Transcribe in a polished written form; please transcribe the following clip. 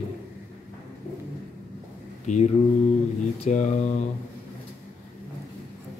Biru, hijau.